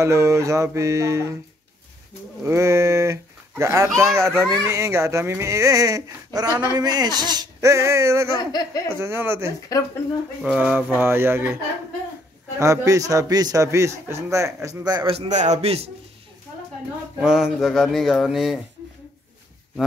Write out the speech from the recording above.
Halo sapi. Weh, nggak ada mimi, nggak ada mimi. Ora ana mimi. Kok aja nyolot ya. Wah, bahaya ki. Habis, habis, habis. Wis entek, wis entek, wis entek, habis. Wah, jakani gak.